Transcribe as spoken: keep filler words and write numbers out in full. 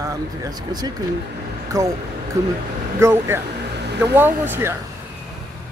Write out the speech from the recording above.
And as you can see, you can go, can go in. The wall was here.